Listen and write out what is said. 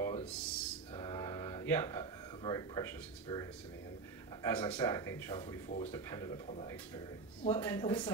Was, a very precious experience to me. And as I say, I think Child 44 was dependent upon that experience. Well, and also.